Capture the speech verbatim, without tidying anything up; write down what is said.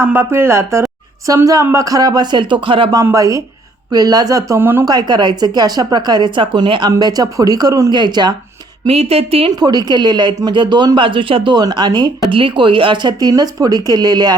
आंबा पिळला तर समजा आंबा खराब असेल तो खराब आंबाही पिळला जातो. म्हणून काय करायचं की अशा प्रकारे चाकूने आंब्याच्या फोडी करून घ्यायच्या. मी इथे तीन फोडी केलेल्या आहेत, म्हणजे दोन बाजूच्या दोन आणि मधली कोळी अशा तीनच फोडी केलेल्या.